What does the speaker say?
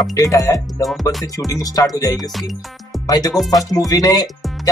Update आया है, नवंबर से शूटिंग स्टार्ट हो जाएगी उसकी। भाई देखो फर्स्ट मूवी ने क्या